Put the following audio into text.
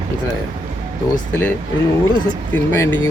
മനസ്സിലായോ? ദിവസത്തിൽ ഒരു 100 സിനിമ ഉണ്ടെങ്കിൽ.